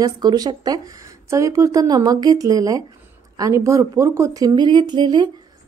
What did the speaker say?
जास्त करू शकताय. चवीपुरतं नमक घेतलेलं आहे आणि भरपूर कोथिंबीर घेतलेली.